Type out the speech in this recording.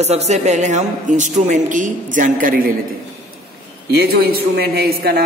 सबसे पहले हम इंस्ट्रूमेंट की जानकारी ले लेते हैं। ये जो इंस्ट्रूमेंट है इसका नाम